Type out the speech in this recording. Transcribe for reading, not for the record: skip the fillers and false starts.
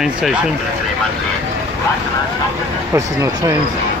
Train station. Buses, not trains.